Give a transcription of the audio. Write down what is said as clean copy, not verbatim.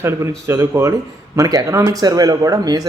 గురించి చదువుకోవాలి. మనకి ఎకనామిక్ సర్వేలో కూడా మేజర్.